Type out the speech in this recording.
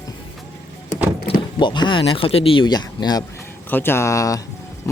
เบาะผ้านะเขาจะดีอยู่อย่างนะครับ เขาจะ